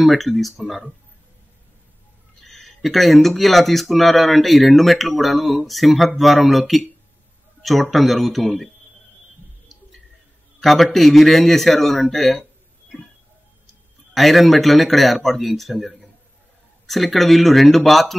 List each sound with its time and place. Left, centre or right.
0.0 s speech: centre
2.4 s speech: centre
7.6 s speech: centre
10.6 s speech: centre
14.1 s speech: centre